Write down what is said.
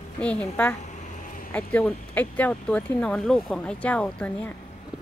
นี่เห็นปะ ไอ้เจ้าตัวที่นอนลูกของไอ้เจ้าตัวเนี้ย